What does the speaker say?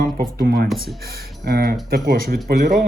Лампа в туманці. Також відполірована.